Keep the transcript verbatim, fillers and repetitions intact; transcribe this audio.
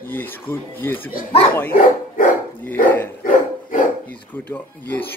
Yes, good. Yes, good boy. Yeah. He's good dog. Yes.